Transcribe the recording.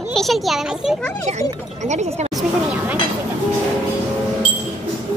Facial किया है मैंने। अंदर भी सिस्टम इसमें तो नहीं आना।